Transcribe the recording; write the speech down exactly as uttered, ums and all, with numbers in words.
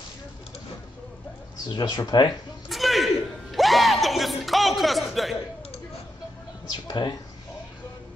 This is just for pay. It's me! Woo! Gonna get some cold cuts today. That's for pay.